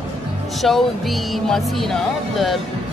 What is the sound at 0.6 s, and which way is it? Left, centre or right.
Speech, centre.